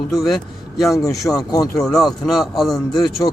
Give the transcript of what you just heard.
Ve yangın şu an kontrol altına alındı. Çok